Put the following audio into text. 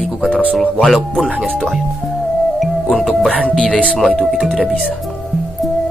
Kata Rasulullah, walaupun hanya satu ayat. Untuk berhenti dari semua itu tidak bisa.